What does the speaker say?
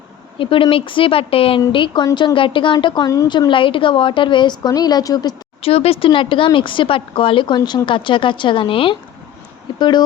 ఇప్పుడు మిక్సీ పట్టేయండి. కొంచెం గట్టిగా ఉంటే కొంచెం లైట్గా వాటర్ వేసుకొని ఇలా చూపిస్తున్నట్టుగా మిక్సీ పట్టుకోవాలి, కొంచెం కచ్చా కచ్చగానే. ఇప్పుడు.